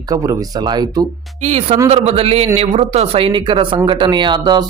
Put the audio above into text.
ಗೌರವಿಸಲಾಯಿತು. ಈ ಸಂದರ್ಭದಲ್ಲಿ ನಿವೃತ್ತ ಸೈನಿಕರ ಸಂಘಟನೆಯಾದ.